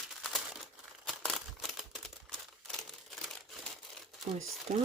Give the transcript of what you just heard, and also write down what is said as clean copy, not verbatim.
Ось так.